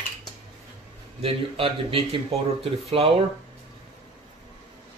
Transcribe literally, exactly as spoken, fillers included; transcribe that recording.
Then you add the baking powder to the flour.